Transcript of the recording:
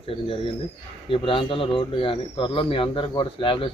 చేయడం జరిగింది. ఈ ప్రాంతంలో రోడ్లు కానీ త్వరలో మీ అందరికి కూడా స్లాబ్లు.